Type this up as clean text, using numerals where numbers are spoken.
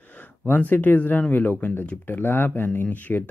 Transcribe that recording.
Once it is done, we'll open the JupyterLab and initiate